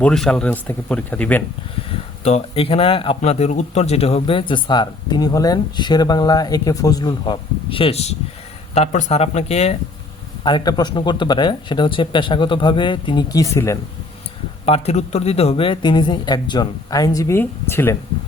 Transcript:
Barishal range থেকে পরীক্ষা দিবেন। তো এখানে আপনাদের উত্তর যেটা হবে যে স্যার তিনি হলেন শেরেবাংলা এ.কে ফজলুল হক। শেষ। তারপর স্যার আপনাকে আরেকটা প্রশ্ন করতে পারে, সেটা হচ্ছে পেশাগতভাবে তিনি কি ছিলেন? প্রার্থীর উত্তর দিতে হবে তিনি একজন আইনজীবী ছিলেন।